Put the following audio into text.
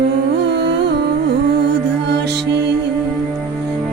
রোদ আসে।